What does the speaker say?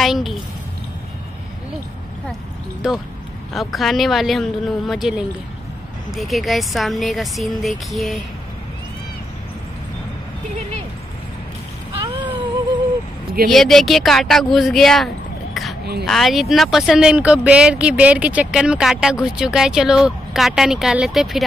आएंगी दो, अब खाने वाले हम दोनों मजे लेंगे। देखिए गाइस सामने का सीन देखिए। ये देखिए कांटा घुस गया। आज इतना पसंद है इनको बेर की, बेर के चक्कर में कांटा घुस चुका है। चलो कांटा निकाल लेते फिर।